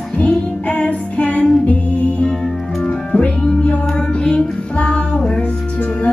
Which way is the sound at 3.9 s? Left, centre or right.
Centre.